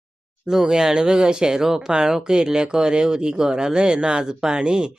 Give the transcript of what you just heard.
लोग आने वे शहरों पाड़ो केरले करे उरी गोराले नाज पानी।